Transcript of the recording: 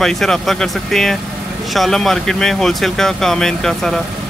भाई से रब्ता कर सकते हैं। शाह आलम मार्केट में होलसेल का काम है इनका सारा।